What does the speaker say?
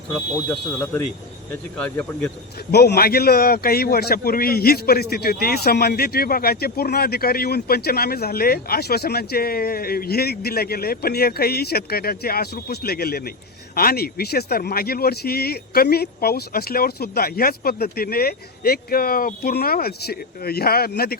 थोडा पाऊस जास्त झाला तरी याची काळजी आपण घेतो. भाऊ, मागील काही वर्षापूर्वी हीच परिस्थिती होती. संबंधित विभागाचे पूर्ण अधिकारी येऊन पंचनामे झाले, आश्वासनाचे हे दिले गेले, पण हे काही शेतकऱ्याचे आश्रू पुसले गेले नाही. आणि विशेषतः मागील वर्षी कमी पाऊस असल्यावर सुद्धा ह्याच पद्धतीने एक पूर्ण ह्या नदी.